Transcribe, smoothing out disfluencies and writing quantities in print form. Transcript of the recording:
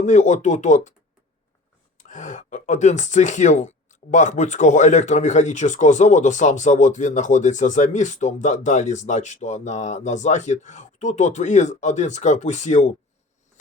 Вони отут от один з цехів Бахмутського електромеханічного заводу, сам завод, він знаходиться за містом, далі значно на захід. Тут от і один з корпусів.